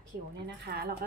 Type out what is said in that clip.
ผิวเนี่ยนะคะ เราก็